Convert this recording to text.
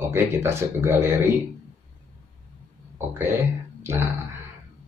Oke, kita save ke galeri. Oke, nah.